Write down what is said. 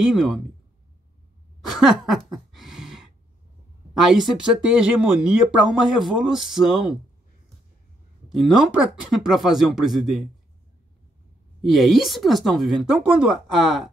Meu amigo, aí você precisa ter hegemonia para uma revolução. E não para fazer um presidente. E é isso que nós estamos vivendo. Então, quando a